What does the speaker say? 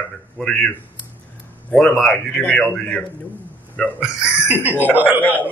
What are you? What am I? You do me, I'll do you. No. Whoa, whoa, whoa.